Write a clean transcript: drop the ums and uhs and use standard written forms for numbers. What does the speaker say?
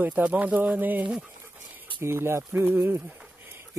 Est abandonné, il a plu.